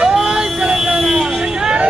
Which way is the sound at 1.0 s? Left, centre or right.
Centre.